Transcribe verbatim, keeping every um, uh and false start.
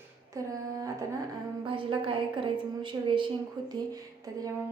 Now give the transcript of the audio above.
तर आता ना भाजीला काय करायचं म्हणून शेवग्याची शेंग होती, तर त्याच्यामुळे.